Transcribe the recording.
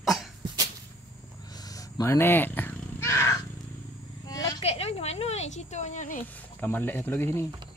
Mana, Nek? Lekek dia macam mana ni ceritanya ni? Tambah lek satu lagi sini.